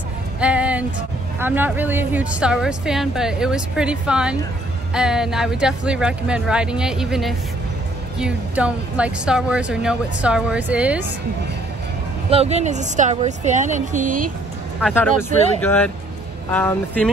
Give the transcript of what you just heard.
And I'm not really a huge Star Wars fan, but it was pretty fun, and I would definitely recommend riding it even if you don't like Star Wars or know what Star Wars is. Logan is a Star Wars fan and he I thought it was really good. The theming